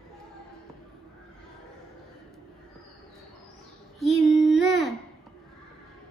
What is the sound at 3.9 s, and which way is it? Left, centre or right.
Child singing, centre.